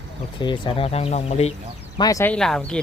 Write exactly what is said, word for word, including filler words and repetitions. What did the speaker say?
โอเคสายน้องทางน้องมะลิไม่ใช้อีหลาเมื่อกี้